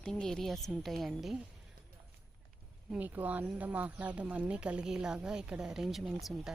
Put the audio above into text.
Areas ఉంటాయండి. మీకు ఆనందం, ఆహ్లాదం అన్నీ కలిగేలాగా ఇక్కడ అరేంజ్మెంట్స్ ఉంటాయి.